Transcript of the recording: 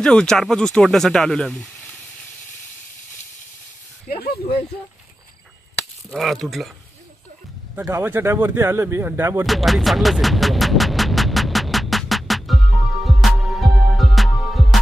म्हणजे 4-5 ऊस तोडण्यासाठी आलेलो आम्ही. हा तुटला. आता गावाच्या डॅमवरती आलो मी आणि डॅमवरती पाणी चांगलंच आहे.